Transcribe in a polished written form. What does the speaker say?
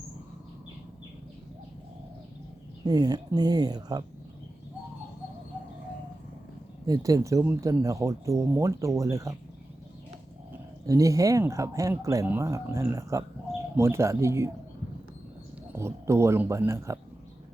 นี่ครับ นี่เส้นซุ้มต้นหดตัวม้วนตัวเลยครับ อันนี้แห้งครับ แห้งแกร่งมากนั่นแหละครับมวลสารที่ หดตัวลงไปนะครับ